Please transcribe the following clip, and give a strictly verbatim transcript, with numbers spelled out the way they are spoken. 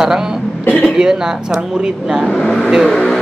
Sareng ieu na, sareng muridna. Tuh.